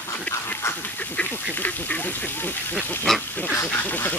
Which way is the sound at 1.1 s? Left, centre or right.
Left.